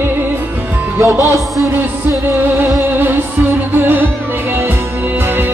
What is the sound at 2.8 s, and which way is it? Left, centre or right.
Music, right.